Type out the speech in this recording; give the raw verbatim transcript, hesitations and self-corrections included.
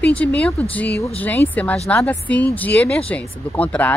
Atendimento de urgência, mas nada assim de emergência. Do contrário,